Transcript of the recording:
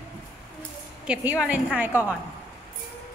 เก็บพี่วาเลนไทน์ก่อน